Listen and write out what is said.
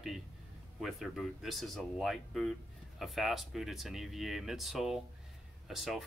With their boot. This is a light boot, a fast boot. It's an EVA midsole, a self.